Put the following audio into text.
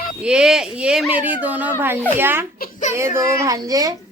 ये मेरी दोनों भांजिया, ये दो भांजे।